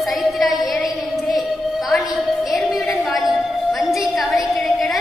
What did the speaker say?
சகித்திராய் ஏழை நெஞ்சே, வாலி நேர்மையுடன் வாலி, வஞ்சை கவலை கிழங்கெட.